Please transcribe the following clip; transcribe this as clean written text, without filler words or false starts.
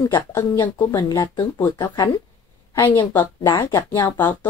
Gặp ân nhân của mình là tướng Bùi Cao Khánh. Hai nhân vật đã gặp nhau vào tối.